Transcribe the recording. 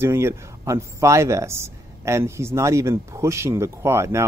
Doing it on 5S, and he's not even pushing the quad. Now,